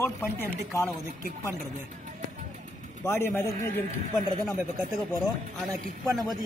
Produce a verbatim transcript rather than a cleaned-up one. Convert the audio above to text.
Load பண்ணிட்டு எப்படி காலை வந்து கிக் பண்ணுறது, பாடியை மிதக்க எப்படி கிக் பண்ணுறதை நம்ம இப்போ கற்றுக்க போகிறோம். ஆனால் கிக் பண்ணும்போது.